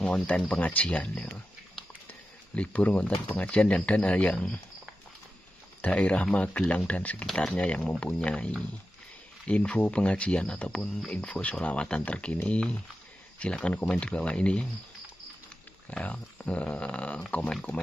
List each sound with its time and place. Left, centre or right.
0.0 s speech: left
0.8 s speech: centre
2.5 s speech: left
5.8 s speech: left
15.9 s speech: left